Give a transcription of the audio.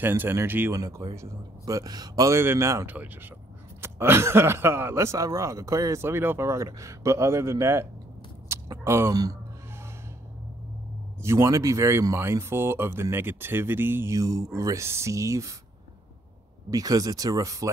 Intense energy when Aquarius is on. But other than that, I'm totally just joking. Unless I'm wrong. Aquarius, let me know if I'm wrong or not. But other than that, you want to be very mindful of the negativity you receive, because it's a reflection.